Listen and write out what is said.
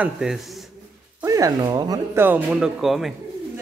Antes. Hoy ya no, hoy todo el mundo come.